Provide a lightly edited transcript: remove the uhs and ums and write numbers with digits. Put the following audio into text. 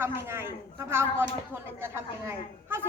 ำยังไง สภาองค์กรชุมชนจะทำยังไงเฮาสิ